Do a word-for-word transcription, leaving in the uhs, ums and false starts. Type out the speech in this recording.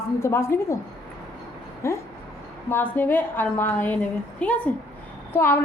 তো মাছ নিবি তো? হ্যাঁ, মাছ নেবে আর মা এ নেবে, ঠিক আছে? তো আমরা।